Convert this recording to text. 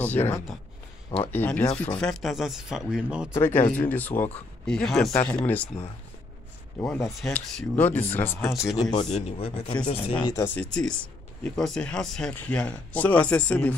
Nigerian or a And this Biafran. 55,000 CFA will not pay Three guys doing this work, give them a house help. 30 minutes now. The one that helps you No in your house disrespect to anybody anyway, but I'm just saying it as it is. Because a house help here. So as I said before.